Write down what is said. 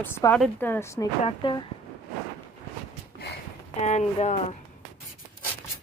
I've spotted the snake back there, and.